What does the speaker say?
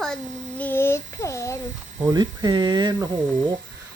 Police plane Police plane โอ้โห